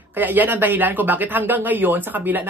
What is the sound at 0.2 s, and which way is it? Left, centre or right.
Speech, right.